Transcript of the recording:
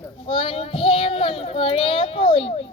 গন্ধে মন করে কুল।